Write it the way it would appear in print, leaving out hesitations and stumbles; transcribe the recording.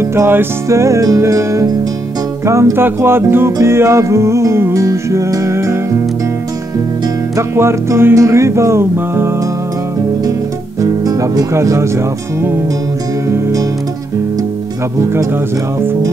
E stelle, canta qua doppia voce, da quarto in riva al mare, da bocca da se a fuge, da bocca da se a fuge.